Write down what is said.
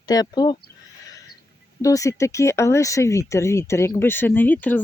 Тепло досить таки, але ще вітер, вітер. Якби ще не вітер.